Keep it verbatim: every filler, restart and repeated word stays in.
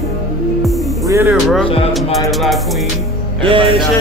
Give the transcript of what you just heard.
We in here, bro. Shout out to my La Queen. Yeah, yeah.